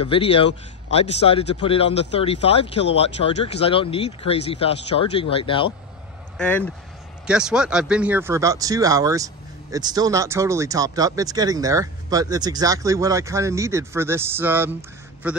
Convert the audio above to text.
A video, I decided to put it on the 35 kilowatt charger because I don't need crazy fast charging right now. And guess what? I've been here for about 2 hours. It's still not totally topped up. It's getting there, but it's exactly what I kind of needed for this